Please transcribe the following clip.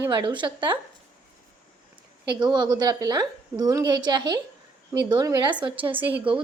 वाढवू शकता. हे गहू अगोदर आपल्याला धुवून घ्यायचे आहे. मी 2 वेळा स्वच्छ असे हे गहू.